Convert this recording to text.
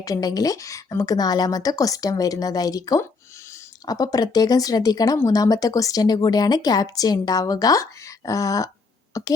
ഉണ്ടെങ്കിൽ നമുക്ക് നാലാമത്തെ ക്വസ്റ്റ്യൻ വരുന്നതായിരിക്കും. അപ്പോൾ പ്രത്യേകം ശ്രദ്ധിക്കണം, മൂന്നാമത്തെ ക്വസ്റ്റ്യന്റെ കൂടെയാണ് ക്യാപ്ച ഉണ്ടാവുക. ഓക്കെ.